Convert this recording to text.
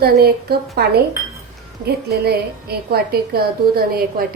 आणि 1 कप पाणी घेतलेलं आहे. 1 वाटी दूध आणि 1 वाटी.